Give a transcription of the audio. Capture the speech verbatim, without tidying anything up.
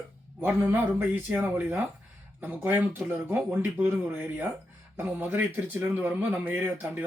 வரணும்னா ரொம்ப ஈஸியான வழி தான். நம்ம கோயம்புத்தூரில் இருக்கோம். ஒண்டிப்புதூருங்கிற ஒரு ஏரியா. நம்ம மதுரை, திருச்சியிலேருந்து வரும்போது நம்ம ஏரியாவை தாண்டி.